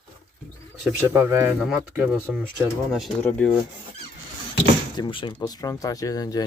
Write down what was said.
Się przeprawiają na matkę, bo są już czerwone się zrobiły. I muszę im posprzątać jeden dzień.